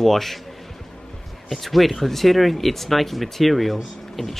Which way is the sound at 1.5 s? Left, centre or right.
Centre.